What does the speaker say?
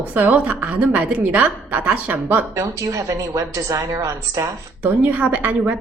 없어요. 다 아는 말들입니다. 자, 다시 한번. Don't you have any web designer on staff? Don't you have any web